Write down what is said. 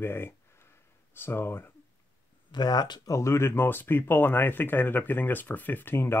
eBay. So that eluded most people, and I think I ended up getting this for $15.